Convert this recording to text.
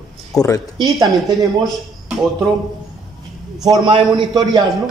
Correcto. Y también tenemos otra forma de monitorearlo.